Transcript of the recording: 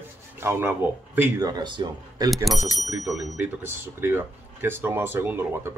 A un nuevo video de reacción. El que no se ha suscrito, le invito a que se suscriba, que se toma un segundo, lo va a estar.